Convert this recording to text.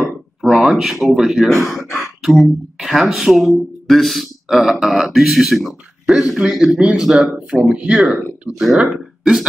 Branch over here to cancel this DC signal. Basically, it means that from here to there, this